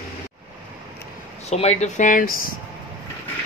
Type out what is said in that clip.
So my dear friends,